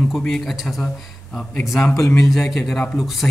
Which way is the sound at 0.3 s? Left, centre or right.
Centre.